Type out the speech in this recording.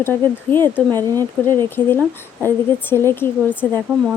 ওটাকে ধুয়ে তো ম্যারিনেট করে রেখে দিলাম। আর এদিকে ছেলে কী করছে দেখো।